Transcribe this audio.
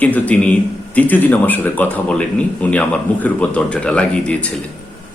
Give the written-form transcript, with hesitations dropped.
কিন্তু তিনি দ্বিতীয় দিন আমার সাথে কথা বলেননি, উনি আমার মুখের উপর দরজাটা লাগিয়ে দিয়েছিলেন।